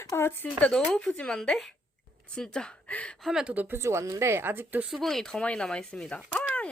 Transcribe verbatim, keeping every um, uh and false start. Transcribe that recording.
아, 진짜 너무 푸짐한데? 진짜 화면 더 높여주고 왔는데 아직도 수분이 더 많이 남아있습니다. 아!